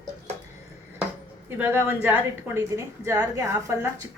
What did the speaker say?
ಇವಾಗ ಒಂದು ಜಾರ್ ಇಟ್ಕೊಂಡಿದ್ದೀನಿ. ಜಾರ್ಗೆ ಆಪಲ್ನ ಚಿಕ್ಕ.